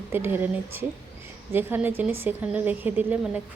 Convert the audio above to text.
ঢেলে নিচ্ছি। যেখানে জিনিস সেখানে রেখে দিলে মানে।